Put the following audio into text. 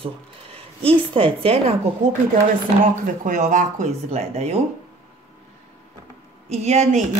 Ista je cena ako kupite ove smokve koje ovako izgledaju. I jedni i